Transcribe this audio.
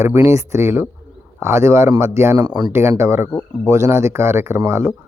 గర్భిణీ స్త్రీలు ఆదివారం మధ్యాహ్నం 1 గంట వరకు భోజనాది కార్యక్రమాలు.